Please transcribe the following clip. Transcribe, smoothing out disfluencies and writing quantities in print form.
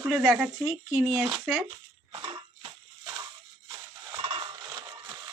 খুলে দেখাচ্ছি কি নিয়ে এসছে।